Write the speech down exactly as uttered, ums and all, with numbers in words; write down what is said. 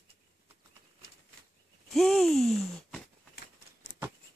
Hej!